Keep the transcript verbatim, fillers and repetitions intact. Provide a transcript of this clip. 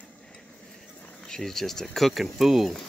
She's just a cooking fool.